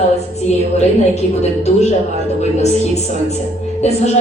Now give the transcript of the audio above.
Цієї гори, на якій буде дуже гарно видно схід сонця. Незважаючи